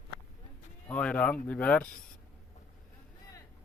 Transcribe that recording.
Ayran, biber.